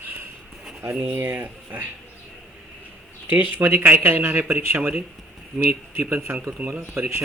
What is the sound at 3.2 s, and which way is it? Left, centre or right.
Speech, right.